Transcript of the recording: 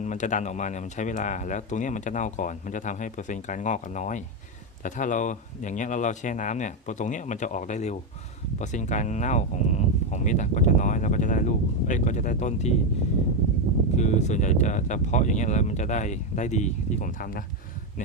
มันจะดันออกมาเนี่ยมันใช้เวลาแล้วตรงเนี้ยมันจะเน่าก่อน มันจะทำให้เปอร์เซ็นต์การงอกน้อย แต่ถ้าเราอย่างเงี้ยแล้วเราแช่น้ำเนี่ยตรงเนี้ยมันจะออกได้เร็ว เปอร์เซ็นต์การเน่าของเม็ดก็จะน้อยแล้วก็จะได้ลูกเอ้ยก็จะได้ต้นที่ คือส่วนใหญ่จะเพาะอย่างเงี้ยแล้วมันจะได้ดีที่ผมทำนะ